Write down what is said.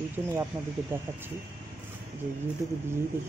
এই জন্যই আপনাদেরকে দেখাচ্ছি যে ইউটিউবে দিয়েই দেখি।